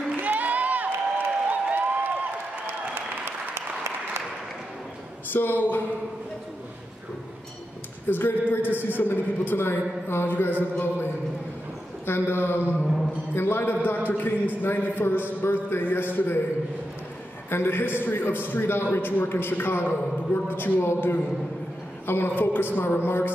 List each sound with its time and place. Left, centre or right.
0.2 s a sound: right
3.3 s applause: right
5.3 s speech: left
8.1 s a man's voice: left
12.1 s a man's voice: left
12.7 s a sound: centre
13.3 s a man's voice: left
17.5 s a man's voice: left
22.0 s a man's voice: left